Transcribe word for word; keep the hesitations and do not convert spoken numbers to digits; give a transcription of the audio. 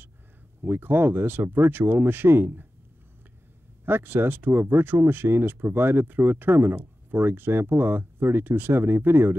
We call this a virtual machine. Access to a virtual machine is provided through a terminal, for example, a thirty-two seventy video